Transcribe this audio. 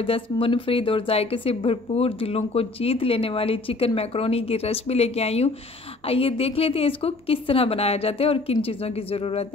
मुनफरिद और जायके से भरपूर दिलों को जीत लेने वाली चिकन मैकरोनी की रेसिपी लेके आई हूँ। आइए देख लेते हैं इसको किस तरह बनाया जाता है और किन चीज़ों की ज़रूरत है।